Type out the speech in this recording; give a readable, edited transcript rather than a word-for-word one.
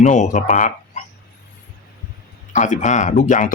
โน่สปาร์ค R15 ลูกยาง